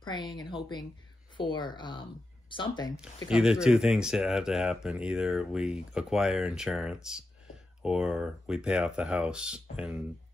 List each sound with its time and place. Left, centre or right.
0.0 s speech: centre
3.3 s speech: centre